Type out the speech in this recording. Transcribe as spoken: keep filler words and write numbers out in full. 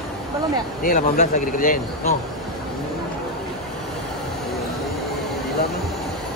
Belum ya? Ini delapan belas lagi dikerjain. No. Belum.